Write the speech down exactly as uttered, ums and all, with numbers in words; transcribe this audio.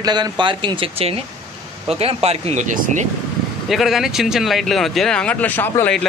ఇట్లా కానీ parking check చేయండి, ఓకేనా? పార్కింగ్ వచ్చేసింది. ఇక్కడ కానీ చిన్న చిన్న లైట్లు కానీ వచ్చాయి. అంగట్లో షాప్లో లైట్లు.